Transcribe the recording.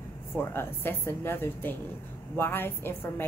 for us. That's another thing. Wise information.